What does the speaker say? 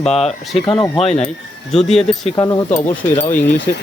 বা শেখানো হয় নাই। যদি এদের শেখানো হতো, অবশ্যই এরাও ইংলিশে।